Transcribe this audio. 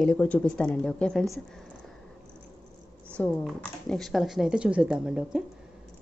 Daily కూడా చూపిస్తానండి. Okay friends, so next collection అయితే చూసేద్దామండి. ఓకే.